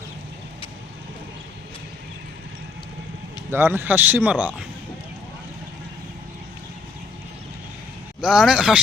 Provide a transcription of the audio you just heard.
ഇതാണ് ഹഷിമറ. ഇതാണ്.